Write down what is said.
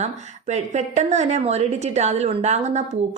പെട്ടെന്ന് തന്നെ മുരടിച്ചിട്ട് അതിലുണ്ടാകുന്ന പൂക്കൾ.